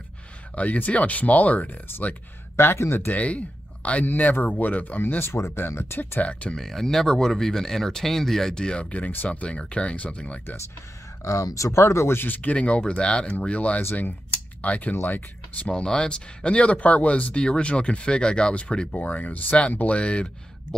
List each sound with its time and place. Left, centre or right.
0.6 s speech: left
2.5 s speech: left
3.1 s speech: left
4.0 s speech: left
5.0 s speech: left
5.9 s speech: left
6.5 s speech: centre; by 10.4 s left
11.2 s speech: left
12.4 s speech: left
15.7 s speech: centre
18.9 s speech: left
19.9 s speech: left